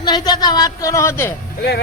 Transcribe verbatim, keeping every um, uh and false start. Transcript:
નહીં દેતા, વાત કરો હતે. એટલે.